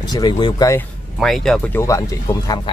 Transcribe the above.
Em sẽ review cái máy cho cô chú và anh chị cùng tham khảo.